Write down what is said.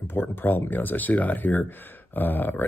Important problem. You know, as I sit out here right